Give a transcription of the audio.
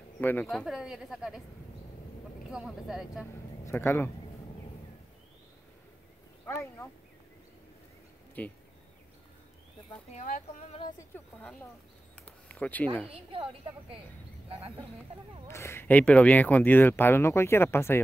Bueno, Iván, pero debería de sacar esto, porque aquí vamos a empezar a echar. Sácalo. Ay, no. Sí. Lo que pasa es que yo voy a comerme los así chucos, ando. Cochina. Están limpios ahorita porque la gran tormenta los lavó. Ey, pero bien escondido el palo, no cualquiera pasa ahí.